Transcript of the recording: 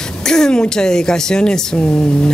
Mucha dedicación, es una